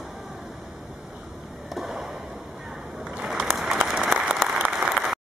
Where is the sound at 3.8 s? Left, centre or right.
Centre.